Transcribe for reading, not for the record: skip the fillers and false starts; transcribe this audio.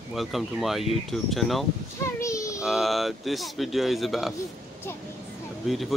Welcome to my YouTube channel. This video is about a beautiful